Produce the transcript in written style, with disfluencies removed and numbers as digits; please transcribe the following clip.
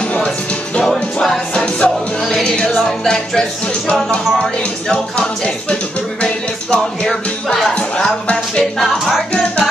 Once, going twice, I sold the lady along that dress, which won my heart, it was no contest. With the ruby red lips, blonde hair, blue eyes. I'm about to bid my heart goodbye.